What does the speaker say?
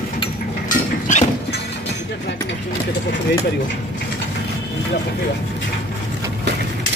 ଦେଖିବା track maximum କେତେ percent ହେଇପାରିବ। ପକେଇବା।